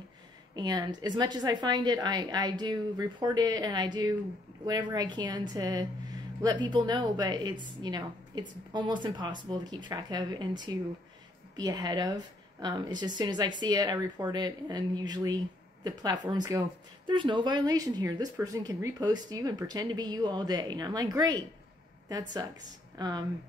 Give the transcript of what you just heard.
And as much as I find it, I do report it, and I do whatever I can to let people know, but it's, you know, it's almost impossible to keep track of and to be ahead of. It's just as soon as I see it, I report it, and usually the platforms go, there's no violation here. This person can repost you and pretend to be you all day. And I'm like, great, that sucks.